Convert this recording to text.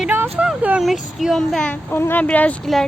Zürafa görmek istiyorum ben. Onlar birazcık ileride.